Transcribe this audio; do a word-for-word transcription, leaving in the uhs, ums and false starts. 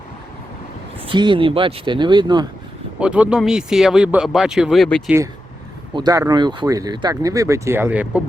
Стіни, бачите, не видно. От в одному місці я виб- бачив вибиті ударною хвилею. Так, не вибиті, але побиті.